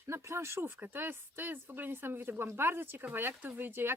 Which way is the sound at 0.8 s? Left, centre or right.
Right.